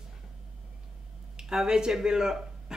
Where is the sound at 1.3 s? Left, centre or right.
Centre.